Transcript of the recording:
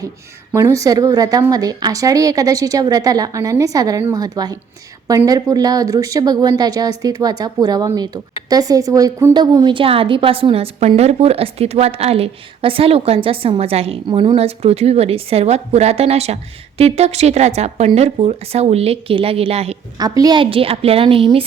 म्हणून सर्व व्रतांमध्ये आषाढी एकादशीच्या व्रताला अनन्यसाधारण महत्त्व आहे. पंढरपूरला अदृश्य भगवंताच्या अस्तित्वाचा पुरावा मिळतो. तसेच वैकुंठ भूमीच्या आधीपासूनच पंढरपूर अस्तित्वात आले असा लोकांचा समज आहे. म्हणूनच पृथ्वीवरील सर्वात पुरातन अशा तीर्थक्षेत्राचा पंढरपूर असा उल्लेख केला गेला आहे. आपली आजी आपल्याला नेहमी.